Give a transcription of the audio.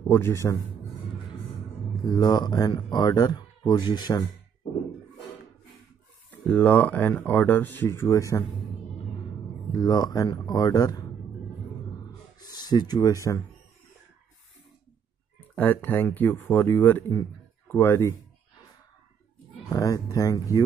Position, law and order position, law and order situation, law and order situation. I thank you for your inquiry. I thank you.